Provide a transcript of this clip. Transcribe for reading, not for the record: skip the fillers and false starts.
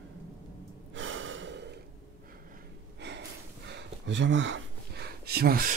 お邪魔します。